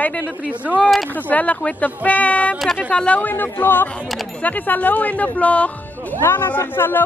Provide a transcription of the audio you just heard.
In het resort, gezellig met de fam. Zeg eens hallo in de vlog. Zeg eens hallo in de vlog. Nana, zeg eens hallo.